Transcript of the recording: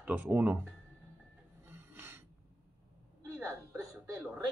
2-1. Calidad y precio te lo.